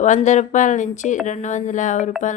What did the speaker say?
100 రూపాయల నుంచి 250 రూపాయలు.